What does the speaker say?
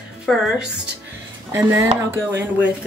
First, and then I'll go in with